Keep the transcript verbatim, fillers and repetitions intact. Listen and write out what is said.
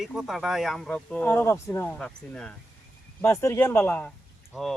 এই কথাটাই আমরা তো আরো ভাবছি না। ভাবছি না। বাস্তের জ্ঞান বালা। হ।